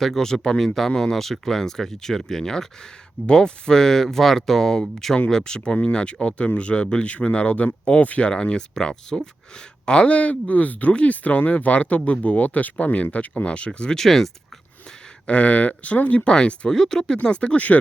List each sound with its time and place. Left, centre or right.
0.0 s speech: centre
14.0 s speech: centre
15.3 s speech: left